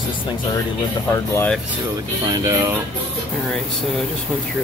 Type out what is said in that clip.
This thing's already lived a hard life. See what we can find out. Alright, so I just went through